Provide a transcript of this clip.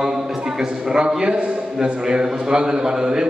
Estic a les parròquies de la Brigada Pastoral de la Mare de Déu.